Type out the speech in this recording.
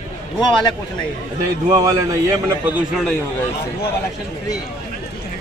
धुआं वाला कुछ नहीं है। अच्छा, ये धुआं वाला नहीं है, मतलब प्रदूषण नहीं होगा इससे। धुआं वाला फ्री।